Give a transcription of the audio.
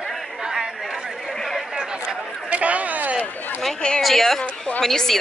Oh my god, my hair. Gia, when you see